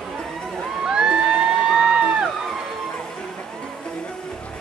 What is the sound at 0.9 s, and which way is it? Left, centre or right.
Crowd, right.